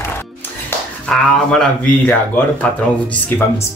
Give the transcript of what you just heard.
Ah, maravilha! Agora o patrão disse que vai me